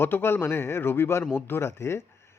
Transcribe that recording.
গতকাল মানে রবিবার মধ্যরাতে।